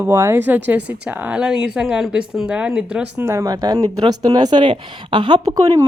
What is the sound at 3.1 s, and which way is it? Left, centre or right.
Speech, right.